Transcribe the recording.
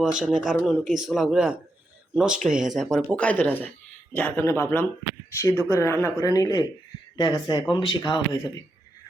বসানোর কারণ হলো কি, ছোলাগুলা নষ্ট হয়ে যায়, পরে পোকায় ধরা যায়। যার কারণে ভাবলাম সিদ্ধ করে রান্না করে নিলে দেখা যাচ্ছে কম বেশি খাওয়া হয়ে যাবে।